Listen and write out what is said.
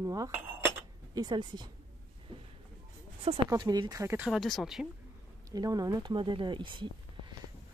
Noir. Et celle-ci. 150 ml à 82 centimes. Et là, on a un autre modèle ici.